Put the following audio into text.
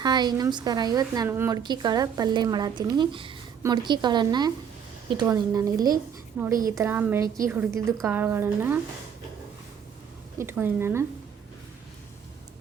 Hi, ನಮಸ್ಕಾರ. ಇವತ್ತು ನಾನು ಮಡ್ಕಿ ಕಾಳು ಪಲ್ಯ ಮಾಡತ್ತೀನಿ. ಮಡ್ಕಿ ಕಾಳನ್ನು ಇಟ್ಕೊಂಡಿನಿ ನಾನು ಇಲ್ಲಿ. ನೋಡಿ, ಈ ಥರ ಮೊಳಕೆ ಹೊಡೆದಿದ್ದು ಕಾಳುಗಳನ್ನು ಇಟ್ಕೊಂಡಿನಿ ನಾನು.